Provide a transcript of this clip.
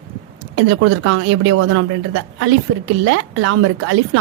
இதில் கொடுத்துருக்காங்க எப்படி ஓதணும் அப்படின்றத. அலிஃப் இருக்குல்ல, லாம் இருக்குது, அலிஃப்.